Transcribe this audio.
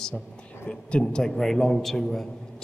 So it didn't take very long to